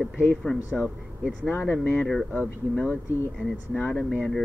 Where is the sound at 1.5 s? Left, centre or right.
Left.